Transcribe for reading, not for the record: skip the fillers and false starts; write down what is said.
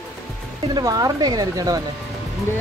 ഇതിന്റെ വാറണ്ടി എങ്ങനെയായിരിക്കും ചേട്ടാ തന്നെ? ഇതിന്റെ?